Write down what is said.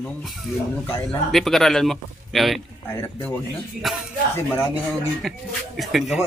Hindi mo kain lang. Hindi, pag-aralan mo. Okay. Ay, hirap daw, wag na. Kasi marami nang gawa.